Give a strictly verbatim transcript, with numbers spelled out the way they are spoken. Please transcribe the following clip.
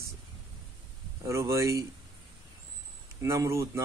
रुबई, Namrud.